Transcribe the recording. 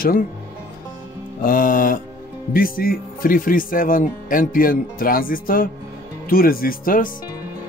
BC337 NPN transistor, two resistors.